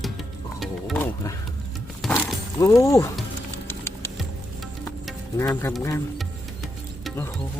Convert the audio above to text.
โอ้โหนะ โอ้ งามครับงาม โอ้โห